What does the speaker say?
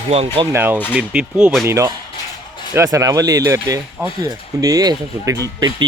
ห่วงความหนาวลิ้นติดผู้บัดนี้เนาะ แต่ว่าสนามวอลเลย์เลิศเด้ เอาติ คุณดีถ้าคุณเป็นตี